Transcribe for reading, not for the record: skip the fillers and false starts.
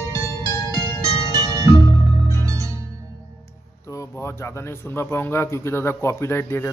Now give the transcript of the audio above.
तो बहुत ज़्यादा नहीं सुनवा पाऊँगा क्योंकि दादा कॉपीराइट दे।